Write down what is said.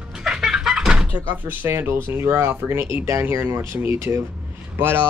Take off your sandals and you're off. We're gonna eat down here and watch some YouTube. But